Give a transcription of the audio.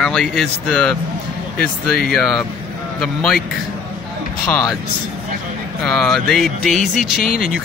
Is the mic pods. They daisy chain, and you